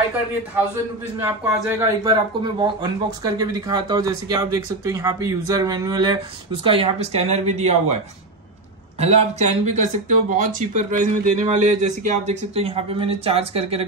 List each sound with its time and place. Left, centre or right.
1.2 s speech: centre
9.0 s speech: centre